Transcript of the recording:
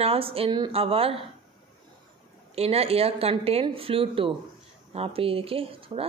In our inner ear contain fluid too. यहाँ पे देखिए थोड़ा।